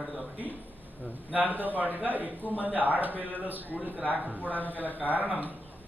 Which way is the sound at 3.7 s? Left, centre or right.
Right.